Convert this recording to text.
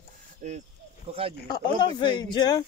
Kochani, A ona wyjdzie.